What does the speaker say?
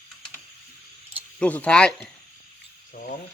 ลูกสุดท้าย สอง